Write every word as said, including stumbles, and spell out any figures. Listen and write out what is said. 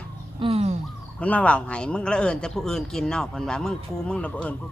อืม เพิ่นมาเว้าให้มึงก็เลยเอิ้นแต่ผู้อื่นกินเนาะเพิ่นว่ามึงกูมึงละบ่เอิ้นกู